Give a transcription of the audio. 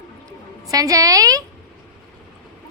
Sanjay.